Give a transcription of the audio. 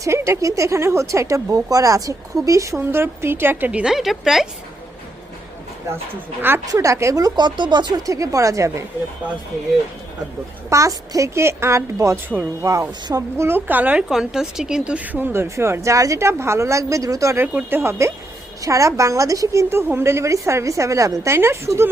এটা কিন্তু এখানে হচ্ছে একটা বো করা আছে, খুবই সুন্দর প্রিটি একটা ডিজাইন। এটা প্রাইস 800 টাকা। এগুলো কত বছর থেকে পরা যাবে? 5 থেকে 8 বছর। 5 থেকে 8 বছর। ওয়াও, সবগুলো কালার কন্ট্রাস্টই কিন্তু সুন্দর। শিওর, যার যেটা ভালো লাগবে দ্রুত অর্ডার করতে হবে। সারা বাংলাদেশে কিন্তু home delivery service available, তাই না? শুধু।